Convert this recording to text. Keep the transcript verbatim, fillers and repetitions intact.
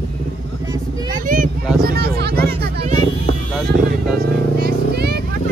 Plastic है वो, plastic plastic है, प्लास्टिक।